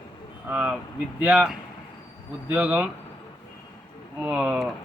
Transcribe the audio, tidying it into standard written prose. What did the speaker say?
విద్య, ఉద్యోగం.